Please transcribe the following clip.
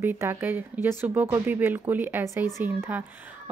अभी तक। ये सुबह को भी बिल्कुल ही ऐसा ही सीन था।